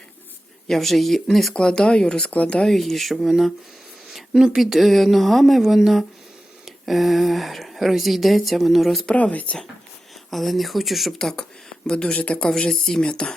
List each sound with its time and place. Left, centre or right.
0.7 s speech: centre
1.5 s speech: centre
2.3 s speech: left
2.6 s speech: centre
3.2 s speech: centre
4.6 s speech: centre
9.1 s speech: left
10.3 s speech: centre
11.2 s speech: centre